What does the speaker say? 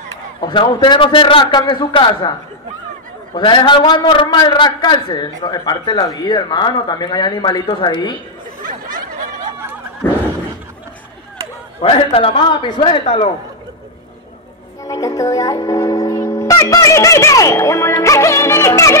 O sea, ustedes no se rascan en su casa. O sea, es algo anormal rascarse. Es parte de la vida, hermano. También hay animalitos ahí. Suéltala, papi, suéltalo. Bad Bunny, baby. Aquí en el estadio.